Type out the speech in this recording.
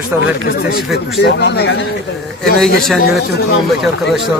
Herkes teşrif etmişler. Emeği geçen yönetim kurulundaki arkadaşlar.